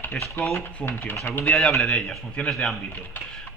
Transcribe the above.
Scope functions. Algún día ya hablé de ellas, funciones de ámbito.